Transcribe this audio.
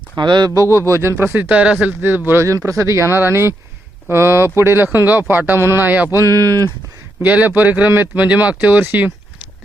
आता बघू, भोजन प्रसादी तयार असेल तर ते भोजन प्रसादी घेणार आणि पुढे लखनगाव फाटा म्हणून आहे. आपण गेल्या परिक्रमेत म्हणजे मागच्या वर्षी.